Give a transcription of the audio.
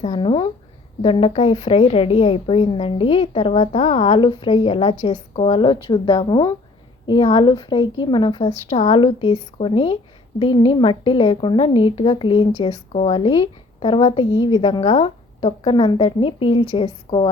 దొండకాయ fry ready అయిపోయిందండి. తర్వాత ఆలు ఫ్రై ఎలా చేసుకోవాలో చూద్దాము. ఈ ఆలు ఫ్రైకి మనం ఫస్ట్ ఆలు తీసుకొని దీన్ని మట్టి లేకుండా నీట్గా క్లీన్ చేసుకోవాలి. తర్వాత ఈ విధంగా తొక్కనంతటిని పీల్ చేసుకోవాలి.